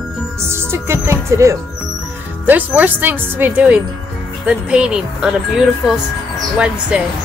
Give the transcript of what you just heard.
It's just a good thing to do. There's worse things to be doing than painting on a beautiful Wednesday.